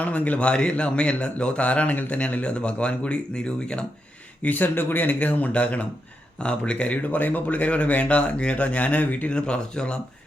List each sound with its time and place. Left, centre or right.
0.0 s speech: left
4.4 s speech: left
9.3 s speech: centre